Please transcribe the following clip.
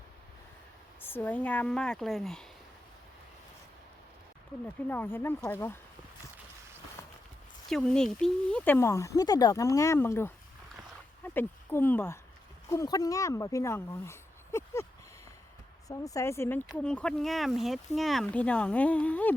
สวยงามมากเลยเนี่ย พุ่นน่ะพี่น้องเห็นนำข่อยบ่ จุ่มนี่มีแต่หมองมีแต่ดอกงามๆบังดู มันเป็นกลุ่มบ่ กลุ่มคนงามบ่พี่น้องมองนี่ สงสัยสิมันกลุ่มคนงามเฮ็ดงามพี่น้องเอ้ย